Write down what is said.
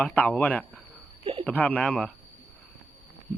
เต่าป่ะเนี่ย ตะภาพน้ำเหรอ?